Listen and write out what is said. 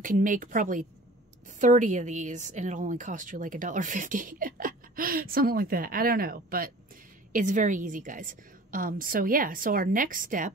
Can make probably 30 of these and it'll only cost you like $1.50. Something like that. I don't know, but it's very easy, guys. So yeah, so our next step.